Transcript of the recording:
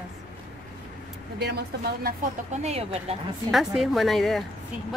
Hubiéramos tomado una foto con ellos, ¿verdad? Ah, sí, buena idea. Sí.